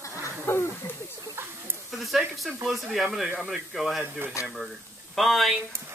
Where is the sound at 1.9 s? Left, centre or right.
Centre.